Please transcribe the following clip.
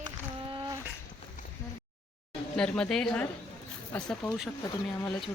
नर्मदे हर. असं पाहू शकता तुम्ही आम्हाला.